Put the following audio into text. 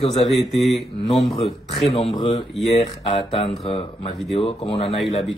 Que vous avez été nombreux, très nombreux hier à attendre ma vidéo, comme on en a eu l'habitude.